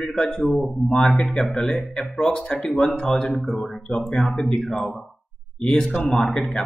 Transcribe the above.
का जो market capital है अप्रॉक्स 31,000 करोड़ है, जो आपको यहाँ पे दिख रहा होगा, ये इसका मार्केट कैप।